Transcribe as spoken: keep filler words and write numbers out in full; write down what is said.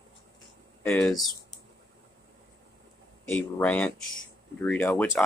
is a ranch Dorito, which I